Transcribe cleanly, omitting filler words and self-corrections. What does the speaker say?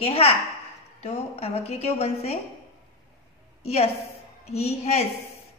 કે હા. તો આ વાક્ય કેવું બનશે? Yes, he has.